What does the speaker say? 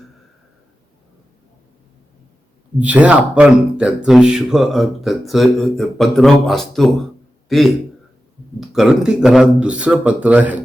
जे आपण त्यांचं पत्र वाचतो ते करिंथकरांस दुसरं पत्र.